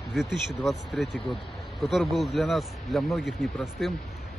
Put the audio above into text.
2023 год, который был для нас, для многих непростым.